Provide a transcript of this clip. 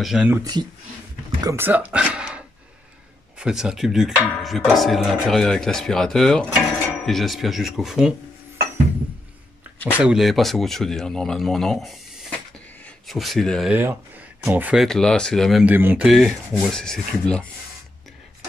J'ai un outil comme ça. En fait, c'est un tube de cuivre. Je vais passer à l'intérieur avec l'aspirateur et j'aspire jusqu'au fond. Comme ça, vous ne l'avez pas sur votre chaudière. Normalement, non. Sauf s'il est à air. Et en fait, là, c'est la même démontée. On voit, c'est ces tubes-là.